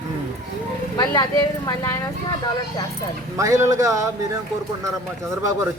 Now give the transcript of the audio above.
మళ్ళీ అదే విధంగా మళ్ళీ ఆయన వస్తే డెవలప్ చేస్తారు. మహిళలుగా మీరేం కోరుకుంటున్నారమ్మా చంద్రబాబు గారు?